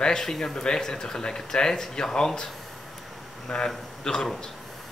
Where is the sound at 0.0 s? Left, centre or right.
Centre.